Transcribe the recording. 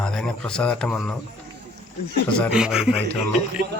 അതന്നെ പ്രസാദേട്ടൻ വന്നു. പ്രസാദേട്ടന്റെ വൈഫായിട്ട് വന്നു.